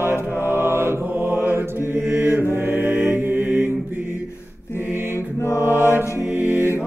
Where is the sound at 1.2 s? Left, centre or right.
Right.